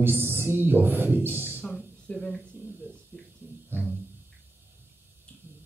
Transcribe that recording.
We see your face. Psalm 17, verse 15.